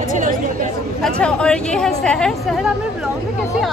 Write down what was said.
अच्छा, और ये है सहर। सहर, आप मेरे ब्लॉग में कैसे?